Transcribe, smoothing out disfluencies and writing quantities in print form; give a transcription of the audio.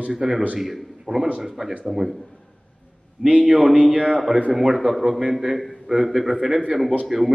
Consisten en lo siguiente, por lo menos en España está muy de moda. Niño o niña aparece muerto atrozmente, de preferencia en un bosque húmedo.